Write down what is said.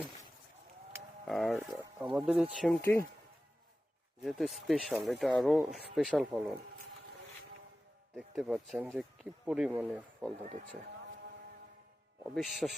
আর আমাদের এই সিমটি যেহেতু স্পেশাল, এটা আরও স্পেশাল ফলন। দেখতে পাচ্ছেন যে কি পরিমাণে ফল ধরেছে, অবিশ্বাস্য।